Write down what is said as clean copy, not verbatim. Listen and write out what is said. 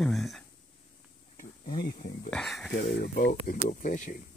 Do anything but get in a boat and go fishing.